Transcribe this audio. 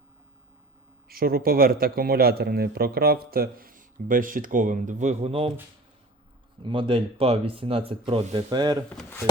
Шуруповерт акумуляторний ProCraft безщітковим двигуном. Модель PA18 Pro DPR.